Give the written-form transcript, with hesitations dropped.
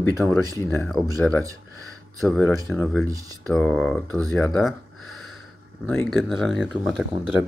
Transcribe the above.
Lubi tą roślinę obżerać. Co wyrośnie nowy liść, to zjada. No i generalnie tu ma taką drabinę.